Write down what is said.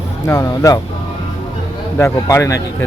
না না দাও, দেখো পারে নাকি খেতে।